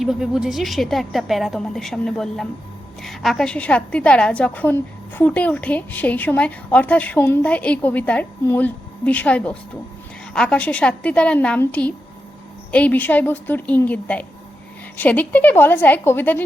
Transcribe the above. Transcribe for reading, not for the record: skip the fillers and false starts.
কীভাবে বুঝেছি সেটা একটা প্যারা তোমাদের সামনে বললাম। আকাশে সাতটি তারা যখন ফুটে ওঠে সেই সময়, অর্থাৎ সন্ধ্যায়, এই কবিতার মূল বিষয়বস্তু। আকাশে সাতটি তারার নামটি এই বিষয়বস্তুর ইঙ্গিত দেয়। সেদিক থেকে বলা যায় কবিতাটি।